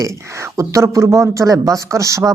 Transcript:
উত্তর পূর্ব অঞ্চলে ভাস্কর সভা।